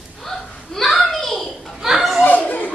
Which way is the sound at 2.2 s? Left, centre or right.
Left.